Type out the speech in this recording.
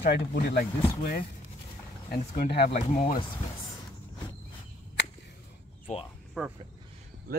Try to put it like this way, and it's going to have like more space. Wow, perfect.